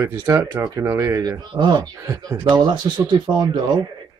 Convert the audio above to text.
If you start talking, I'll hear you. Oh, no, well, that's a sooty thorn doe.